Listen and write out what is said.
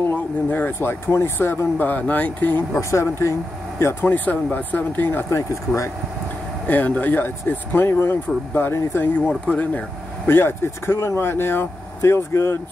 Opening there. It's like 27 by 19 or 17. Yeah, 27 by 17, I think is correct. And yeah, it's plenty of room for about anything you want to put in there. But yeah, it's cooling right now. Feels good.